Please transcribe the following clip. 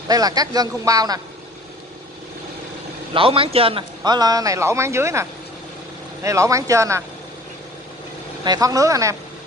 Đây là cắt gân khung bao nè, lỗ máng trên nè, ở này lỗ máng dưới nè, đây lỗ máng trên nè, này thoát nước anh em.